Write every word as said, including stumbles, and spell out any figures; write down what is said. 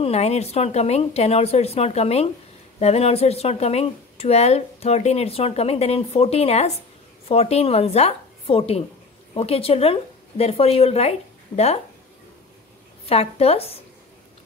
nine it's not coming, ten also it's not coming, eleven also it's not coming, twelve, thirteen it's not coming. Then in fourteen as fourteen ones are fourteen. Okay children, therefore you will write the factors.